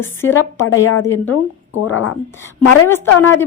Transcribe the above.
சிறப்படையாது என்றும் கூறலாம். மறைவுஸ்தானாதிபதி.